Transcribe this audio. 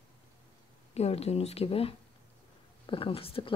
Gördüğünüz gibi. Bakın fıstıklar.